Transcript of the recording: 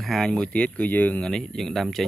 ហាញមួយទៀតគឺយើងអានេះយើងដាំចេញ។